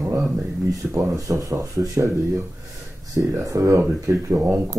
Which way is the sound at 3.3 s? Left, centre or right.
Right.